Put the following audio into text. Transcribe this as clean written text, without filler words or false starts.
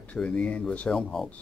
To in the end was Helmholtz.